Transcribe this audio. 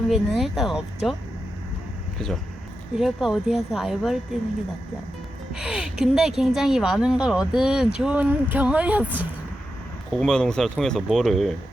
비는 일단 없죠. 그죠? 이럴 바 어디에서 알바를 뛰는 게 낫지 않나. 근데 굉장히 많은 걸 얻은 좋은 경험이었습니다. 고구마 농사를 통해서 뭐를